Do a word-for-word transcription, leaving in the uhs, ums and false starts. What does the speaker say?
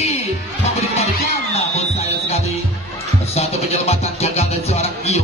Mampu dikembalikan, namun sayang sekali satu penyelamatan gagal dari seorang Gio.